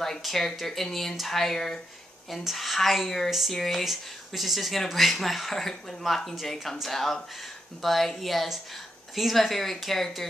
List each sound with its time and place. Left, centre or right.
0.0 s speech: centre
3.5 s speech: centre
3.8 s speech: centre